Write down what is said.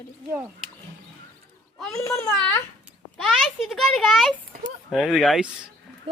Guys, ఇదిగోండి guys. ఇది guys.